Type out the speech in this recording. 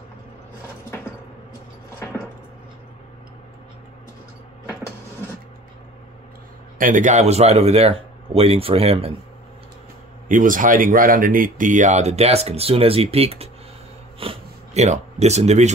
And the guy was right over there waiting for him, and he was hiding right underneath the desk. And as soon as he peeked, this individual.